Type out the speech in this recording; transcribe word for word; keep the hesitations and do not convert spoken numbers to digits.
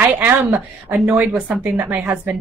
I am annoyed with something that my husband